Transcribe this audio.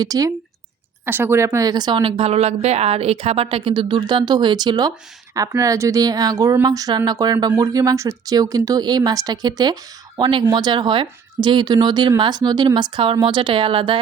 আশা করি আপনাদের কাছে অনেক ভালো লাগবে। আর এই খাবারটা কিন্তু দুর্দান্ত হয়েছিল। আপনারা যদি গরুর মাংস রান্না করেন বা মুরগির মাংসের চেয়েও কিন্তু এই মাছটা খেতে অনেক মজার হয়। যেহেতু নদীর মাছ, নদীর মাছ খাওয়ার মজাটাই আলাদা।